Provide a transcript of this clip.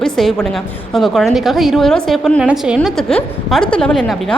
போய் சேவ் பண்ணுங்கள். உங்கள் குழந்தைக்காக 20 ரூபா சேவ் பண்ண நினச்ச எண்ணத்துக்கு அடுத்த லெவல் என்ன அப்படின்னா,